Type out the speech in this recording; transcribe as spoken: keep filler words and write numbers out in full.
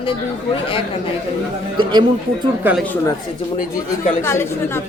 দুই ভরি এক আনা এটা। তো এমন প্রচুর কালেকশন আছে, যেমন এই যে এই কালেকশনগুলো।